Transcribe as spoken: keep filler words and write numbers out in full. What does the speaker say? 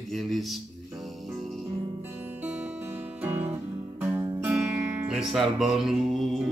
Gen lespri. Men sa l ban nou.